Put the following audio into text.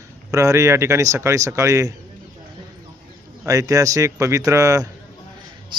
प्रहरी या ठिकाणी सकाळी सकाळी ऐतिहासिक पवित्र.